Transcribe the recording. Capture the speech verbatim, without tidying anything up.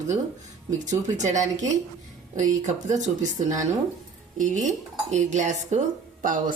మీకు చూపించడానికి ఈ కప్పుతో చూపిస్తున్నాను. ఇవి ఈ గ్లాస్కు పావు.